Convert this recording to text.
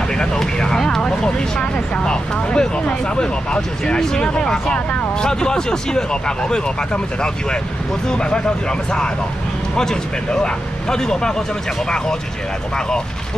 袂较倒去啊。还好，我只是发个小牢骚。 5尾500，3尾500，我招一个来，4尾500块。头抽我烧4尾500，5尾500，当要食透抽的，我只500块透抽人要炒的无？我招一遍就好啊，透抽500块，啥物食500块，招一个来500块。